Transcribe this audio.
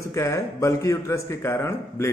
क्या है? बल्कि यूट्रस के कारण।